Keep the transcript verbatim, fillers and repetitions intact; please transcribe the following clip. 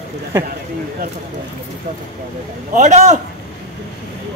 Order.